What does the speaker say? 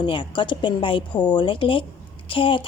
เนี่ยก็จะเป็นใบโพเล็กๆ แค่